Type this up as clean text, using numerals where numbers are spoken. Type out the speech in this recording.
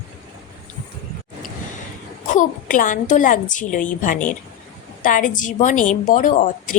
খুব ক্লান্ত লাগছিল ইভানের। তার জীবনে বড় অতৃপ্তি।